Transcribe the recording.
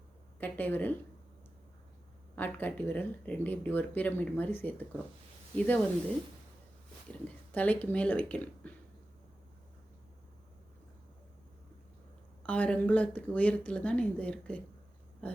கட்டை விரல், ஆட்காட்டி விரல் ரெண்டு இப்படி ஒரு பிரமிடு மாதிரி சேர்த்துக்கிறோம். இதை வந்து இருங்க, தலைக்கு மேலே வைக்கணும். 6 அங்குலத்துக்கு உயரத்தில் தானே இது இருக்குது.